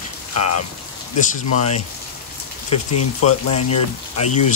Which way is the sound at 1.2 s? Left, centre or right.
Left.